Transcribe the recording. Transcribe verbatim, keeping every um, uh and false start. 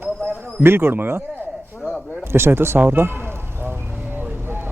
Bill ಕೊಡು ಮಗ. ಎಷ್ಟಾಯಿತು? ಸಾವಿರದ.